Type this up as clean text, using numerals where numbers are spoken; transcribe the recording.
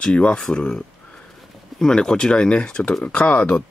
ワッフル。今ね、こちらにね、ちょっとカード。